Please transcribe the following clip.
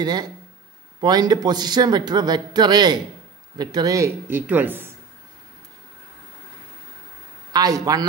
Point position vector, vector A equals I 1.